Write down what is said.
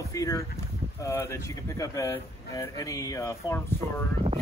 Feeder that you can pick up at any farm store.